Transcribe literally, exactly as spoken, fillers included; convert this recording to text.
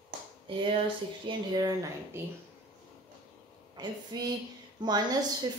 Here are sixty and here are ninety. If we minus fifty.